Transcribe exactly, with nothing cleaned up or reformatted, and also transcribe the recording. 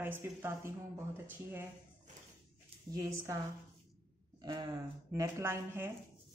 Price भी बताती हूँ, बहुत अच्छी है। ये इसका नेक लाइन है।